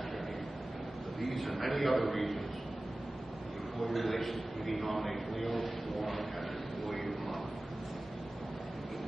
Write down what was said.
For these and many other reasons, the Employee Relations Committee nominates Leo Warren as Employee of the Month.